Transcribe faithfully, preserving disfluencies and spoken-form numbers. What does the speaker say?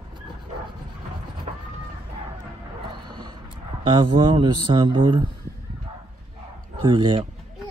Avoir le symbole de l'air.